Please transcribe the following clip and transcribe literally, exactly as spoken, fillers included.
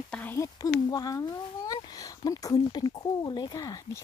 ตาเห็ดผึ้งหวาน มันขึ้นเป็นคู่เลยค่ะนี่